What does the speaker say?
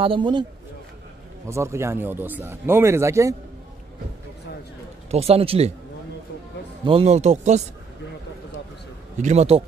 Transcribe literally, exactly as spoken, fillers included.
Buni? Bozor qilgani yo'q, do'stlar. Nomeringiz, aka? to'qson uchlik nol nol to'qqiz yigirma to'qqiz.